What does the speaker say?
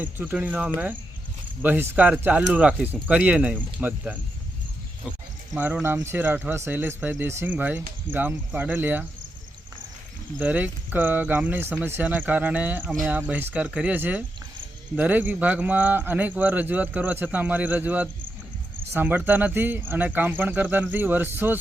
ચૂંટણીનો અમે બહિષ્કાર ચાલુ રાખીશું, કરીએ નહીં મતદાન. મારું નામ છે રાઠવા શૈલેષભાઈ દેસિંગભાઈ, ગામ પાડલિયા. દરેક ગામની સમસ્યાના કારણે અમે આ બહિષ્કાર કરીએ છીએ. દરેક વિભાગમાં અનેકવાર રજૂઆત કરવા છતાં અમારી રજૂઆત સાંભળતા નથી અને કામ પણ કરતા નથી. વર્ષો.